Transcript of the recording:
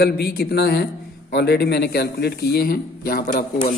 B कितना है already मैंने कैलकुलेट किए हैं, यहाँ पर आपको।